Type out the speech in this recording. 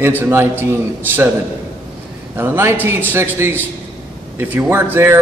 into 1970. Now, the 1960s, if you weren't there